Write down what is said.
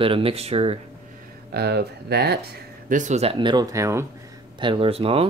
Bit of mixture of that. This was at Middletown Peddler's Mall.